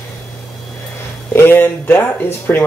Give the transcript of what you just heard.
And that is pretty much